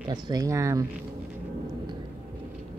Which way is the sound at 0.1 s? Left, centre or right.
Centre.